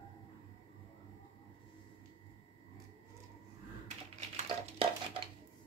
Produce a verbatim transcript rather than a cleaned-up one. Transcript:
(no speech)